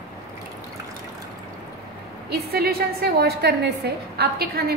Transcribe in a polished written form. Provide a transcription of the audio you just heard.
इस सोल्यूशन से वॉश करने से आपके खाने।